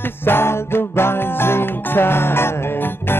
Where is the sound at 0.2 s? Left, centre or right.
Left.